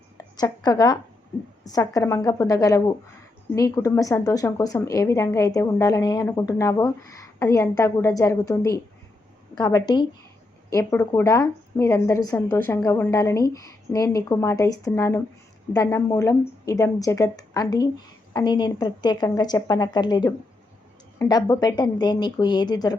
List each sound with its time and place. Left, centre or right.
0.2 s speech: centre